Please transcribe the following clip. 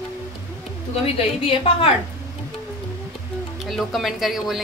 तू कभी गई भी है पहाड़? लोग कमेंट करके बोलेंगे।